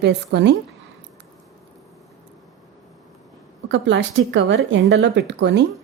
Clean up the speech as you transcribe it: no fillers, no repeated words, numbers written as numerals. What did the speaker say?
వేసుకొని ఒక plastic cover ఎండలో పెట్టుకొని.